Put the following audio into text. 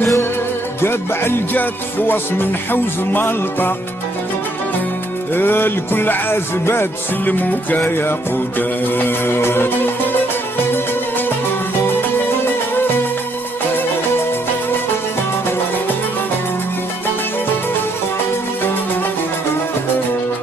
جاب علجات خواص من حوز مالطا، الكل عازبات سلموك يا قدات.